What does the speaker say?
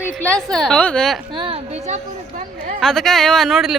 Plus. ಹೌದು. ಬಿಜಾಪುರಕ್ಕೆ ಬಂದು. ಅದಕ್ಕೆ ಯವ್ವ ನೋಡಿಲ್ಲ.